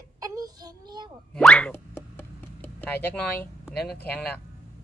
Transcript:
อันนี้แข็งแล้ว นี่ลูก ถ่ายจักหน่อยเดี๋ยวก็แข็งแล้ว